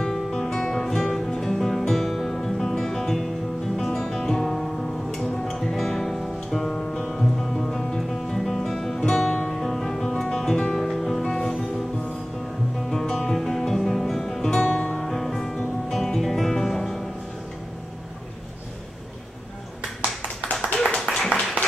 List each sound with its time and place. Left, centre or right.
0.2 s guitar: centre
0.8 s music: centre
12.9 s music: centre
14.7 s music: left
15.0 s music: centre
20.8 s a sound: centre